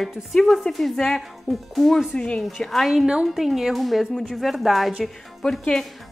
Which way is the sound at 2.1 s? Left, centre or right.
Left.